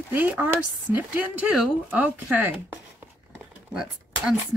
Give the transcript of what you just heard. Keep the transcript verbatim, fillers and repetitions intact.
They are snipped in too. Okay, let's unsnip.